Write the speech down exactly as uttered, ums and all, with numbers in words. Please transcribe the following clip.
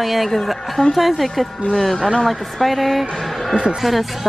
Yeah, because sometimes they could move. I don't like the spider. There's a spider.